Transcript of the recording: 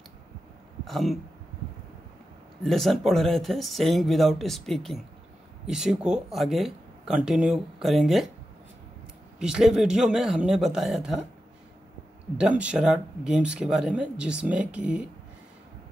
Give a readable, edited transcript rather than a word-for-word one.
हम लेसन पढ़ रहे थे saying without speaking, इसी को आगे कंटिन्यू करेंगे। पिछले वीडियो में हमने बताया था डम शराड गेम्स के बारे में, जिसमें कि।